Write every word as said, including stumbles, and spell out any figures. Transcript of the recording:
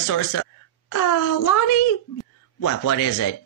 Source of... Uh, Lonnie? What, what is it?